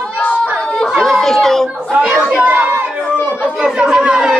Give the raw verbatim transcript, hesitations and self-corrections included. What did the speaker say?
Jesteś tu?